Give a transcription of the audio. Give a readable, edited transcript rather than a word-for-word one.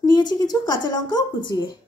নিয়েছি কিছু কাঁচা লঙ্কাও কুচিয়ে।